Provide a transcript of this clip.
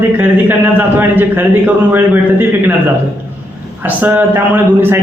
ते खरेदी करण्यात जातो आणि जे खरेदी करून वेळ भेटतं ते विकण्यात जातो असं. त्यामुळे दोन्ही साईड.